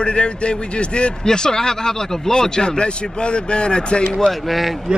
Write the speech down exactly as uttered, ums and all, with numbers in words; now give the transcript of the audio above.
Everything we just did? Yes, sir. I have I have like a vlog so channel. God bless you, brother, man. I tell you what, man. Yes.